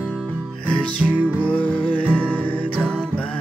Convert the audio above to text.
As you would on.